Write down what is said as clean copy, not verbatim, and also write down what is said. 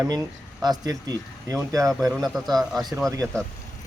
ग्रामीण असतील ती येऊन त्या भैरवनाथाचा आशीर्वाद घेतात.